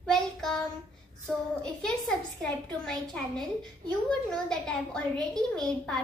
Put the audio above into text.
Welcome. So if you're subscribed to my channel, you would know that I've already made part